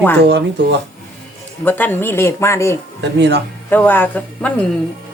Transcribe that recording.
มีตัว บ่ท่านมีเลขมาเด้ แต่มีเนาะ แต่ว่าก็มัน